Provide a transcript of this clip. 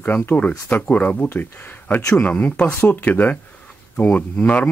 Конторы с такой работой. А что нам? Ну, по сотке, да? Вот, нормально.